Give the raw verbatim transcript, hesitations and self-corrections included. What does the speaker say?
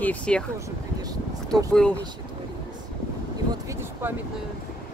И всех, Тоже, конечно, кто был. Вещи творились. И вот видишь, памятная.